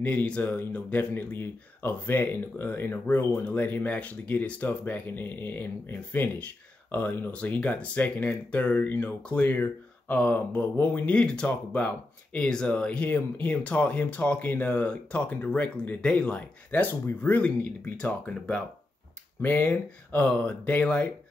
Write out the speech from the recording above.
Nitty's, you know, definitely a vet and a real one to let him actually get his stuff back and finish. You know, so he got the second and the third, you know, clear. But what we need to talk about is him talking directly to Daylyt. That's what we really need to be talking about, man. Daylyt.